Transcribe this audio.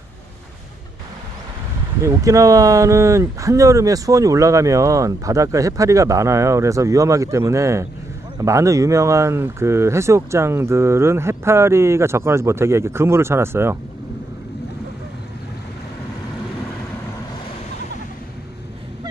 이 오키나와는 한여름에 수온이 올라가면 바닷가 해파리가 많아요. 그래서 위험하기 때문에 많은 유명한 그 해수욕장들은 해파리가 접근하지 못하게 이렇게 그물을 쳐놨어요.